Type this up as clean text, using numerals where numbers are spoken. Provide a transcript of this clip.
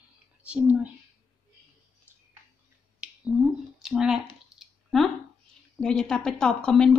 ชิมหน่อย นั่นแหละ เนาะ เดี๋ยวยายตาไปตอบคอมเมนต์